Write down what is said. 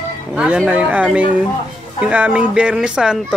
O, yan na yung aming Biyernes Santo.